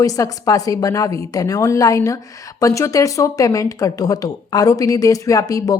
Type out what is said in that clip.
કોઈ શખ્સ પાસે બનાવી તેને ઓનલાઈન 7500 પેમેન્ટ કરતો હતો. આરોપીની દેશવ્યાપી.